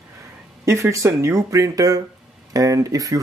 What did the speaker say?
If it's a new printer and if you